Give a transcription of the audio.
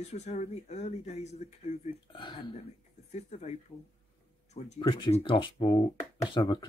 This was her in the early days of the COVID pandemic, the 5th of April, 2020. Christian Gospel. Let's have a